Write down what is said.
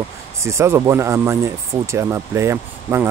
Sisazobona amanye futhi ama-player.